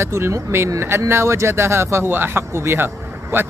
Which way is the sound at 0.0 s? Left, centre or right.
Right.